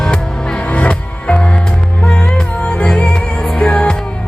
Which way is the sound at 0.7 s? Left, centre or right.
Left.